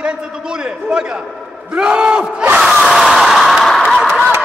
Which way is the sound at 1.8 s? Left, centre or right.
Centre.